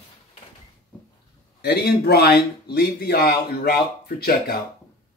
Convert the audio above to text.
Eddie and Brian leave the aisle en route for checkout.